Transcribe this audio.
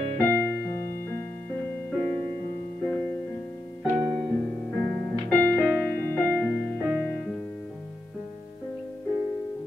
(no speech)